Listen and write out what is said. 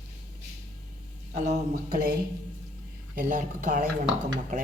Hello மக்களே, எல்லாருக்கும் காலை வணக்கம் மக்களே.